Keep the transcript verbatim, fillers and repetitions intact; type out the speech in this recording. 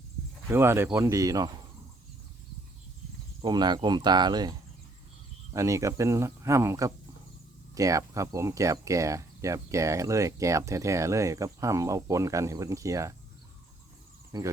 ถือว่าได้ผลดีเนาะ ก้มหน้าก้มตาเลย อันนี้ก็เป็นห้ำกับ แกบครับผมแกบแก่แกบแก่เลยแกบแท้ๆเลยกับห้ำเอาปนกันให้เพิ่นเคลียร์ มันก็